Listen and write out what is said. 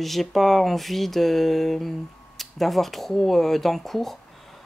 J'ai pas envie d'avoir trop d'encours.